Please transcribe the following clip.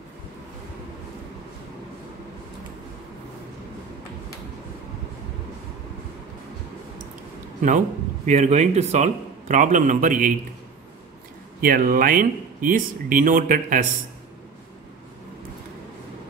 Now we are going to solve problem number 8. A line is denoted as.